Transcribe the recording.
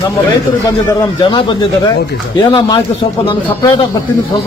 ನಮ್ಮ ರೈತರು ಬಂದಿದ್ದಾರೆ, ನಮ್ಮ ಜನ ಬಂದಿದ್ದಾರೆ. ಏನೋ ಮಾಹಿತಿ ಸ್ವಲ್ಪ ನಾನು ಸಪ್ರೇಟ್ ಆಗಿ ಬರ್ತೀನಿ ಸ್ವಲ್ಪ.